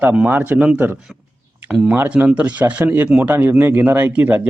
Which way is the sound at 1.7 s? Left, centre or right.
Centre.